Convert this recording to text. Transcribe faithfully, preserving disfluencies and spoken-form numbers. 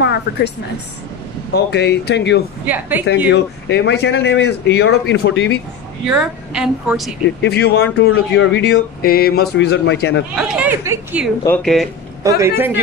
Tomorrow for Christmas. Okay, thank you. Yeah, thank, you. thank you. Uh, my channel name is Europe Info T V. Europe and four T V. If you want to look your video, uh, must visit my channel. Okay, thank you. Okay. Okay, thank you.